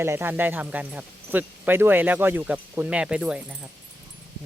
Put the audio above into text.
หลาย ๆ ท่านได้ทำกันครับ ฝึกไปด้วยแล้วก็อยู่กับคุณแม่ไปด้วยนะครับ